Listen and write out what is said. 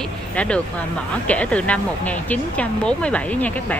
Đã được mở kể từ năm 1947 nha các bạn.